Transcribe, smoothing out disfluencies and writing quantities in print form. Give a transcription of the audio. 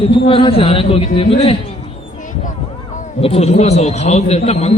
통과를 하지 않을 거기 때문에 옆으로 돌아서 가운데를 딱 막는.